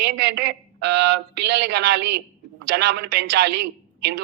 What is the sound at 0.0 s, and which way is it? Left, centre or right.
A man's voice, right.